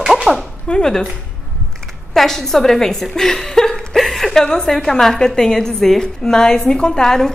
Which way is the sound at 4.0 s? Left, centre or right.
Centre.